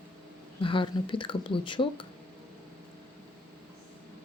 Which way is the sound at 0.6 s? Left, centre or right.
Left.